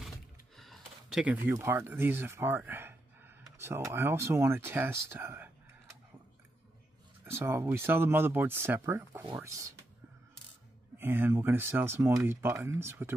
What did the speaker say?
Taking a few apart, these apart. So I also want to test. So we sell the motherboard separate, of course. And we're going to sell some more of these buttons with the